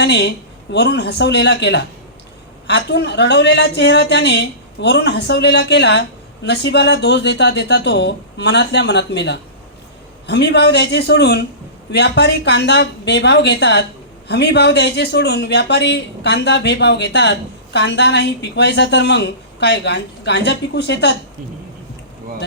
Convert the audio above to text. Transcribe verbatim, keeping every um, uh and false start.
त्याने वरून हसवलेला केला. आतून रडवलेला चेहरा त्याने वरून हसवलेला केला. नशिबाला दोष देता देता तो मनातल्या मनात मेला. हमी भाव द्यायचे सोडून व्यापारी कांदा बेभाव घेतात. हमी भाव द्यायचे सोडून व्यापारी कांदा बेभाव घेतात. कांदा नाही पिकवायचा तर मग काय गां गांजा पिकू शेतात?